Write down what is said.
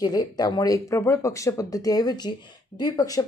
केले. त्यामुळे एक प्रबळ पक्ष पद्धतीऐवजी द्विपक्ष.